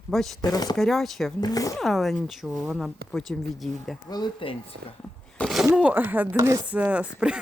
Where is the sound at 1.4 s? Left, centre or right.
Left.